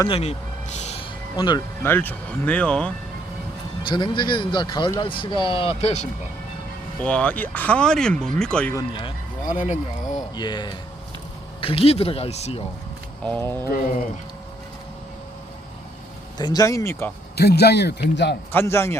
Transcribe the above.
반장님, 오늘 날 좋네요. 전형적인 이제 가을 날씨가 됐습니다. 와, 이 항아리 뭡니까 이건? 예. 요 안에는요, 예. 그게 들어가 있어요. 그 된장입니까? 된장이에요, 된장. 간장이.